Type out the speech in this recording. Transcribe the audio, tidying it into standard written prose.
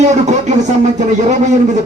7 కోట్లకు సంబంధించిన 28.